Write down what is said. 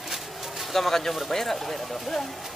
Kita makan jamur, bayar nggak? Udah bayar ada. Belum.